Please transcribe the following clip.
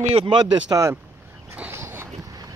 Me with mud this time.